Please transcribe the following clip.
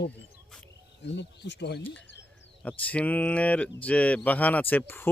এখনো পুষ্ট হয়নি। আর সিমের যে বাহান আছে।